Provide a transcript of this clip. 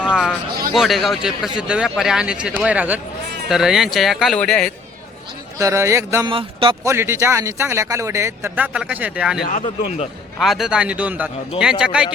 घोडेगावचे प्रसिद्ध व्यापारी अनिल शेठ वैरागर, तर यांच्या या कालवडी आहेत. तर एकदम टॉप क्वालिटीच्या आणि चांगल्या कालवडी आहेत. तर दाताला कशा आहेत अनिल? आता दोन दात. आदत आणि दोन दात. हा, दोन. यांच्या काय?